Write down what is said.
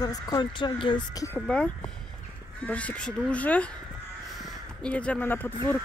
Zaraz kończę angielski chyba. Chyba że się przedłuży. I jedziemy na podwórko.